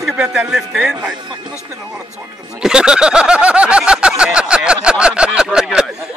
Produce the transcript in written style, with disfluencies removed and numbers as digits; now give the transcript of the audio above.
About that left hand, mate. Fuck, you must spend a lot of time in the toilet. 1, 2, 3, go.